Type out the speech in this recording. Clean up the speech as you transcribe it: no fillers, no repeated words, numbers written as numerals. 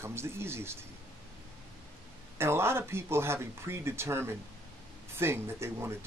Comes the easiest to you. And a lot of people have a predetermined thing that they want to do.